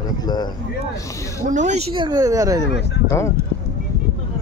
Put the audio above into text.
Bu nima ishiga yaraydi bu? Ha?